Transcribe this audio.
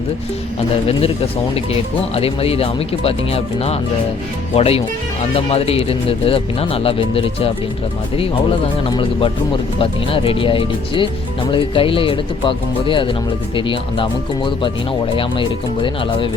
அந்த வெந்திருக்க சவுண்டு கேட்கும். அதே மாதிரி இதை அமுக்கி பார்த்தீங்க அப்படின்னா அந்த உடையும். அந்த மாதிரி இருந்தது அப்படின்னா நல்லா வெந்துருச்சு அப்படின்ற மாதிரி. அவ்வளோதாங்க, நம்மளுக்கு பட்டர் முறுக்கு பார்த்தீங்கன்னா ரெடி ஆகிடுச்சு. நம்மளுக்கு கையில் எடுத்து பார்க்கும்போதே அது நம்மளுக்கு தெரியும். அந்த அமுக்கும் போது பார்த்தீங்கன்னா உடையாமல் இருக்கும்போதே நல்லாவே.